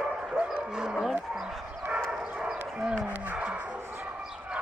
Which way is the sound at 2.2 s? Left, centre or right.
Centre.